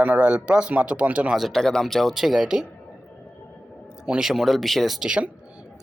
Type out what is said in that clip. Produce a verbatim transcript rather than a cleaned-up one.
Royal plus, মাত্র পঞ্চান্ন হাজার টাকা দাম চাওয়া হচ্ছে এই গাড়িটি। উনিশশো মডেল, বিশের রেজিস্ট্রেশন।